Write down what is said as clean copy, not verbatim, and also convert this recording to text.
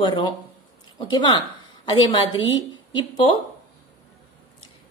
வரும். ஓகேவா? அதே மாதிரி இப்போ.